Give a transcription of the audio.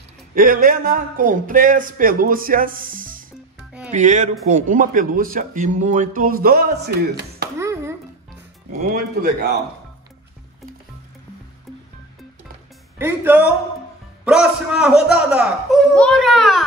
Helena com 3 pelúcias. Piero com uma pelúcia e muitos doces. Muito legal. Então, próxima rodada. Bora!